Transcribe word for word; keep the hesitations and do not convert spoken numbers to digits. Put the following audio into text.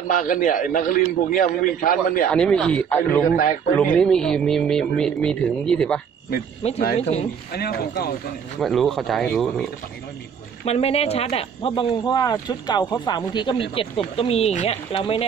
มากันเนี่ยไอ้นักลินพวกเนี้ยมันวิ่งชาร์จมันเนี่ย อันนี้มีกี่อ่ะหลุมหลุมนี้มีกี่มีมีมีมีถึงยี่สิบป่ะ ไม่ถึงไม่ถึง อันนี้ของเก่าตัวนี้ ไม่รู้เข้าใจรู้รู้ มันไม่แน่ชัดอ่ะเพราะบางเพราะว่าชุดเก่าเขาฝังบางทีก็มีเจ็ดศพก็มีอย่างเงี้ยเราไม่แน่